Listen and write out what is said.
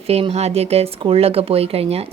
Firm ഹാദിയൊക്കെ സ്കൂളിലൊക്കെ പോയി കഴിഞ്ഞാൽ.